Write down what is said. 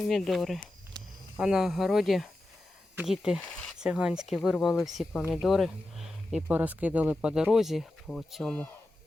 Помідори. А на городі діти циганські вирвали всі помідори і порозкидали по дорозі, по цьому.